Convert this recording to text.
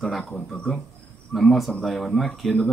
ಒತ್ತಡ ಹಾಕುವಂಥದ್ದು, ನಮ್ಮ ಸಮುದಾಯವನ್ನು ಕೇಂದ್ರದ.